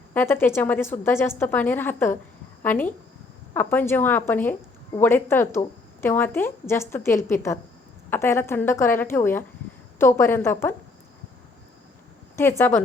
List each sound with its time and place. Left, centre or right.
0.1 s a woman's voice: centre
12.4 s a woman's voice: centre